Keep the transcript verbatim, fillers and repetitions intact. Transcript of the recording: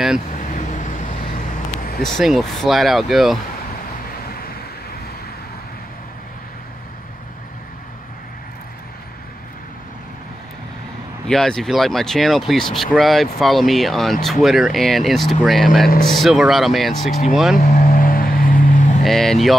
This thing will flat out go. You guys, if you like my channel, please subscribe. Follow me on Twitter and Instagram at Silverado Man sixty-one. And y'all.